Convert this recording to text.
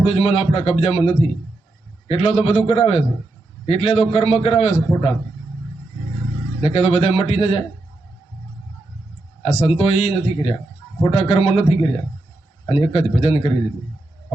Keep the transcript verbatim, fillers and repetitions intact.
આપણું જ મન આપણા કબજામાં નથી. એટલે તો બધું કરાવે છે, એટલે તો કર્મ કરાવે છે ખોટા, ને કે તો બધા મટી ન જાય. આ સંતો એ નથી કર્યા, ખોટા કર્મ નથી કર્યા અને એક જ ભજન કરી લીધું.